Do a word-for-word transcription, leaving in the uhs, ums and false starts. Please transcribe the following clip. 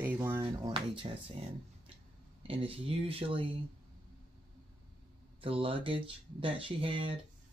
Line on H S N. And it's usually the luggage that she had.